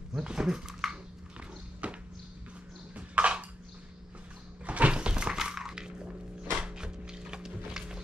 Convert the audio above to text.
What? Tabi.